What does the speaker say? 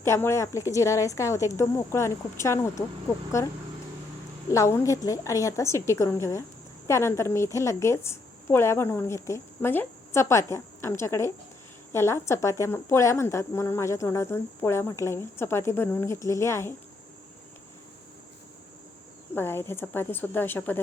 त्यामुळे आपले जिरा राईस काय होतं, एकदम मोकळं आणि खूप छान होतो. कुकर लावून घेतले आणि आता सिट्टी करून घेऊया. त्यानंतर मी इथे लगेच पोळ्या बनवून घेते, म्हणजे चपात्या. आमच्याकडे याला चपात्या पोळ्या म्हणतात, म्हणून माझ्या तोंडातून पोळ्या म्हटलं आहे मी. चपाती बनवून घेतलेली आहे. बघा, इथे चपातीसुद्धा अशा पद्धतीने.